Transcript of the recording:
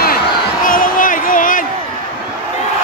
All the way, go on.